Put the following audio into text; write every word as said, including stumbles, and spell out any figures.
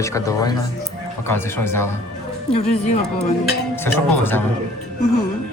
Довольна. Показуй, що взяла. Я вже з'їла половину. Все, що було, взяла? Угу.